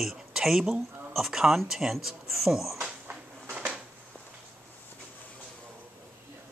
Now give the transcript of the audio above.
A table of contents form.